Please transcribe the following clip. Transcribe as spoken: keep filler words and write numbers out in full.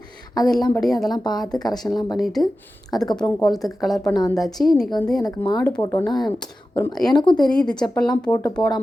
அதெல்லாம் படி அதெல்லாம் பார்த்து கரெக்ஷன்லாம் பண்ணிவிட்டு அதுக்கப்புறம் கோலத்துக்கு கலர் பண்ண வந்தாச்சு. இன்றைக்கி வந்து எனக்கு மாடு போட்டோன்னா ஒரு எனக்கும் தெரியுது செப்பல்லாம் போட்டு போடாமல்.